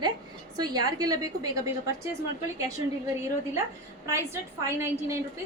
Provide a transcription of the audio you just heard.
So ಯಾರಿಗೆಲ್ಲ ಬೇಕು, ಬೇಗ ಬೇಗ ಪರ್ಚೇಸ್ ಮಾಡ್ಕೊಳ್ಳಿ. Cash on delivery ಇರೋದಿಲ್ಲ. Price rate ₹599.